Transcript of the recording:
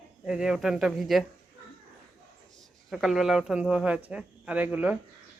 এই যে উঠানটা ভিজে, সকালবেলা উঠান ধোয়া হয়েছে। আর এগুলো।